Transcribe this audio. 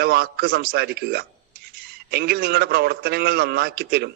വാക്ക് സംസാരിക്കുക, എങ്കിൽ നിങ്ങളുടെ പ്രവർത്തനങ്ങൾ നന്നാക്കി തരും.